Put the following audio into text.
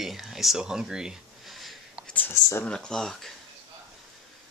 I'm so hungry. It's 7 o'clock.